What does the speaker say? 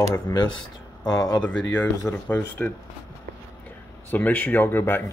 Have missed other videos that I've posted. So make sure y'all go back and